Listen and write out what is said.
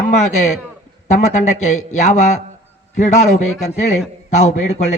ತಮ್ಮ ತಂಡಕ್ಕೆ ಯಾವ ಕ್ರೀಡಾಳು ಬೇಕಂತೇಳಿ ತಾವು ಬೇಡಿಕೊಳ್ಳಿ.